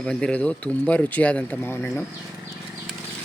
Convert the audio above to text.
ಬಂದಿರೋದು ತುಂಬ ರುಚಿಯಾದಂಥ ಮಾವಿನ ಹಣ್ಣು.